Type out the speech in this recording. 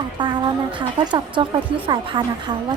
ายตาเรานะคะ ก็จับจ้องไปที่สายพานนะคะว่า